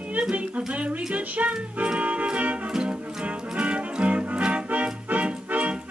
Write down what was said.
Give me a very good shine.